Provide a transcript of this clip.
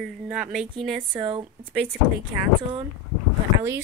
Not making it, so it's basically canceled. But at least.